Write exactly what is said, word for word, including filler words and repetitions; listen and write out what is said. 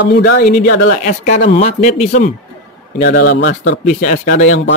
Muda, ini dia adalah Escada Magnetism. Ini adalah masterpiece-nya Escada yang paling